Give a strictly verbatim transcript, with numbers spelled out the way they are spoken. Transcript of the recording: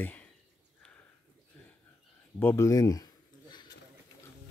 Bubbling.